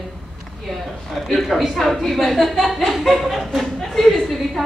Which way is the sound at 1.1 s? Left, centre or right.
Centre.